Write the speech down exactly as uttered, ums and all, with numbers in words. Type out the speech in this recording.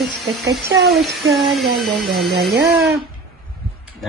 Качалочка, ля-ля-ля-ля-ля.